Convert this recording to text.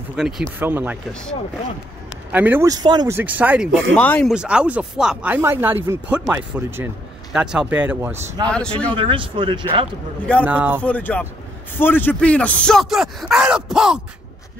If we're going to keep filming like this. A lot of fun. I mean, it was fun. It was exciting, but mine was, I was a flop. I might not even put my footage in. That's how bad it was. Now that they know there is footage, you have to put it up. You got to put the footage up. Footage of being a sucker and a punk.